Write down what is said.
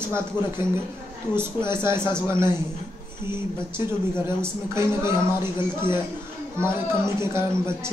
इस बात को रखेंगे तो उसको ऐसा एहसास होगा नहीं कि बच्चे जो बिगड़ रहे हैं उसमें कहीं ना कहीं हमारी गलती है, हमारे कमी के कारण बच्चे।